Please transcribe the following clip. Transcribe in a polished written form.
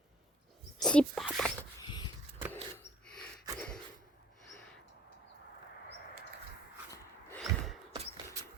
C'est pas vrai.